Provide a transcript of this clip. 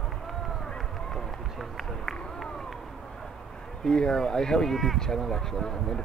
Oh, we change the settings. I have a YouTube channel actually. I'm going to